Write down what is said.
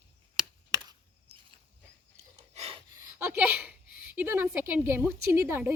Okay, ಇದು ನನ್ನ second game, ಚಿನ್ನಿದಾಂಡು.